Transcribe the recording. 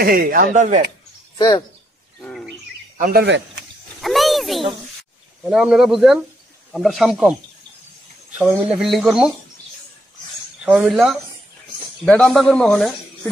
আমদাল bat. Safe. আমদাল bat. মানে আপনারা বুঝেন আমরা সামকম সবাই মিলে ফিল্ডিং করবো, সবাই মিলে ব্যাট আমরা করবো ওখানে।